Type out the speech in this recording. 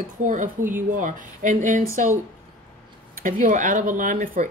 The core of who you are. And so if you are out of alignment for